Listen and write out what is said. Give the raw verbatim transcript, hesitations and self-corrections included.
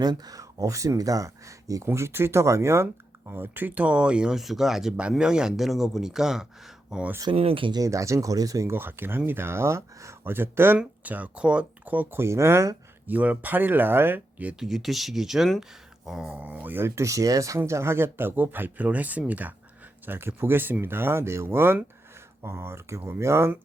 없습니다. 이 공식 트위터 가면 어, 트위터 인원수가 아직 만 명이 안 되는 거 보니까 어, 순위는 굉장히 낮은 거래소인 것 같긴 합니다. 어쨌든 자, 코어, 코어코인을 이월 팔 일 날 또 UTC 기준 어, 열두 시에 상장하겠다고 발표를 했습니다. 자, 이렇게 보겠습니다. 내용은 어, 이렇게 보면.